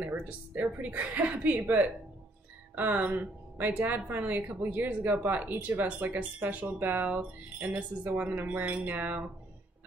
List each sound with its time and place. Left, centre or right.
0.0 s speech: right